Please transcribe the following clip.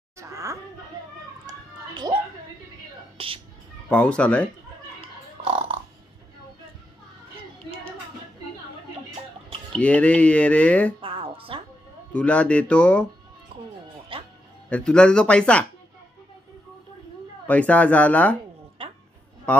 पाऊस आलाय. ये रे ये रे, तुला देतो, अरे तुला देतो पैसा. पैसा झाला.